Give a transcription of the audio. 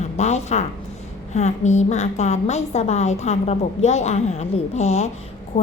ารได้ค่ะ หากมีอาการไม่สบายทางระบบย่อยอาหารหรือแพ้ควร